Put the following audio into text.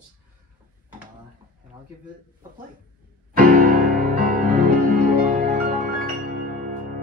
And I'll give it a play.